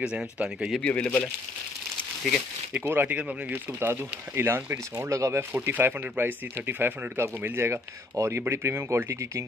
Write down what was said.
ज़ैनब चुतानी का ये भी अवेलेबल है, ठीक है। एक और आर्टिकल मैं अपने व्यूअर्स को बता दूं, ऐलान पे डिस्काउंट लगा हुआ है, 4500 प्राइस थी, 3500 का आपको मिल जाएगा। और ये बड़ी प्रीमियम क्वालिटी की किंग।